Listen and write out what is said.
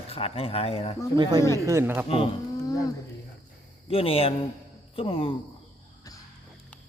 ขาดให้หายนะ ไม่ค่อยมีคลื่นนะครับปู่ อยู่นี่อันซุ่ม